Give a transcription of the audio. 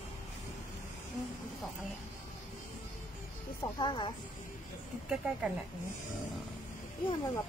สองอันเนี่ย มีสองข้างเหรอ ใกล้ๆกันเนี่ย เนี่ยมันแบบ